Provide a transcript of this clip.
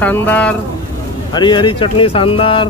शानदार, हरी हरी चटनी शानदार।